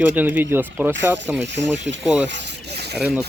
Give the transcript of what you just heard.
Один відділ з поросятками, чомусь відколи ринок.